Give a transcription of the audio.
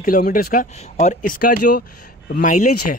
Kilometres का। और इसका जो माइलेज है।